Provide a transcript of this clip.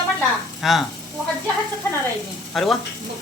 म्हणला, तू हातच्या हातचं खाणार आहे मी. अरे वा. मग.